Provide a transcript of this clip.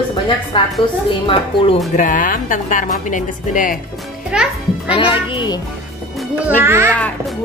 Sebanyak 150 gram. Ntar mau pindahin ke situ deh. Terus mana lagi? Gula. Ini gula, itu.